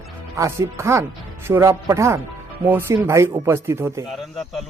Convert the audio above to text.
आसिफ खान, शोराब पठाण, मोहसिन भाई उपस्थित होते. कारंजा.